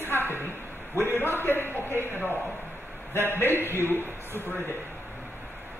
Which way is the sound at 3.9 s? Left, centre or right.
Right.